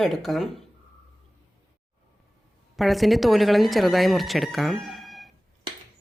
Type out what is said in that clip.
എടുക്കാം. പഴത്തിന്റെ തോല് കളഞ്ഞ് ചെറുതായി മുറിച്ചെടുക്കാം.